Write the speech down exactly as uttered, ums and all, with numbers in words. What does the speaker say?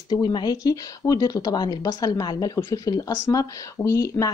يستوي معاكي. واديت له طبعا البصل مع الملح والفلفل الأسمر ومع.